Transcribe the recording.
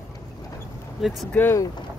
Let's go.